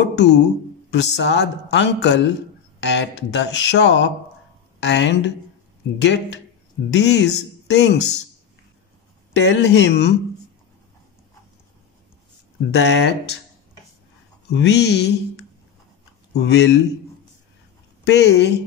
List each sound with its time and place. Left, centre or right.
0.0 s music: left
0.8 s speech: left
9.3 s speech: left
12.7 s speech: left
14.5 s speech: left
18.0 s speech: left